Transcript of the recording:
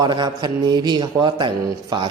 นะครับคันนี้พี่เขาก็แต่งฝา